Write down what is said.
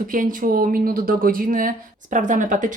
5 minut do godziny sprawdzamy patyczki.